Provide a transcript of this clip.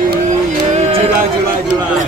July, July, July.